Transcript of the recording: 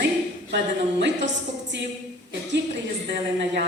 Введено мито з купців, які приїздили на ярмарок.